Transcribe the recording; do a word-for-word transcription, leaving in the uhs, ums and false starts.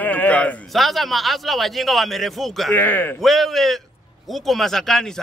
Kazi. Sasa maasla wajinga wamerefuka. Yeah. Wewe uko masakani.